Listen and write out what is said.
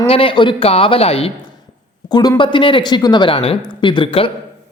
അങ്ങനെ ഒരു കാവലായി കുടുംബത്തിനെ രക്ഷിക്കുന്നവരാണ് പിതൃക്കൾ.